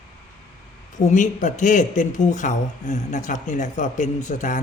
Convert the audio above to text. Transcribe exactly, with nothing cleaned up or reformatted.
ภูมิประเทศเป็นภูเขานะครับนี่แหละก็เป็นสถาน